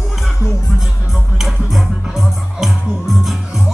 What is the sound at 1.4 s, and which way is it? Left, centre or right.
Music, centre.